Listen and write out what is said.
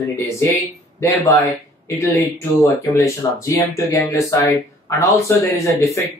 A, thereby it will lead to accumulation of GM2 ganglioside, and also there is a defect